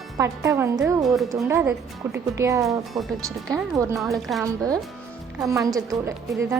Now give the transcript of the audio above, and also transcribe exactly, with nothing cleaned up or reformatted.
பட்டை வந்து ஒரு துண்டு, அதை குட்டி குட்டியாக போட்டு வச்சுருக்கேன். ஒரு நாலு கிராம்பு, மஞ்சத்தூள், இதுதான்.